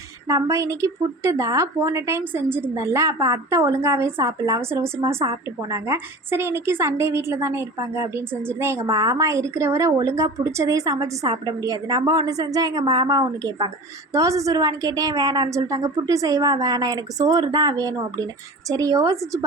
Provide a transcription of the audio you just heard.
நம்ம இன்றைக்கி புட்டு தான். போன டைம் செஞ்சுருந்தேன்ல, அப்போ அத்தை ஒழுங்காகவே சாப்பிடல, அவசர அவசரமாக சாப்பிட்டு போனாங்க. சரி இன்றைக்கி சண்டே வீட்டில் தானே இருப்பாங்க அப்படின்னு செஞ்சுருந்தேன். எங்கள் மாமா இருக்கிற வரை ஒழுங்காக பிடிச்சதே சமைச்சு சாப்பிட முடியாது. நம்ம ஒன்று செஞ்சால் எங்கள் மாமா ஒன்று கேட்பாங்க. தோசை சுடுவான்னு கேட்டேன், வேணான்னு சொல்லிட்டாங்க. புட்டு செய்வா, வேணாம், எனக்கு சோறு தான் வேணும் அப்படின்னு. சரி யோசிச்சு.